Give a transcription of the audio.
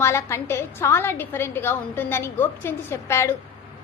కంటే చాలా డిఫరెంట్గా ఉంటుందని గోపిచంద్ చెప్పాడు.